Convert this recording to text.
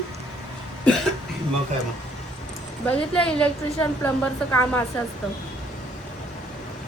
मग काय मग? बघितलं, इलेक्ट्रिशियन प्लंबरचं काम असं असतं.